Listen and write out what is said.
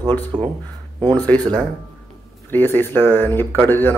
Holes இருக்கும். 3 சைஸில், பெரிய சைஸில் நீங்கள் கடுகு அந்த